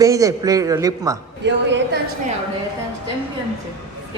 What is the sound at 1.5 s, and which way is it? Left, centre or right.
Speech, right.